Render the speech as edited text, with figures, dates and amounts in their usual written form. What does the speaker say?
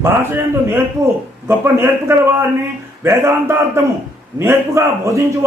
భాషయందు నేర్పు గొప్ప నేర్పు గల వారిని వేదాంతార్థము నేర్పుగా బోధించు.